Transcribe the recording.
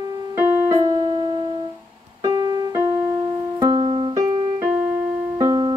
(no speech)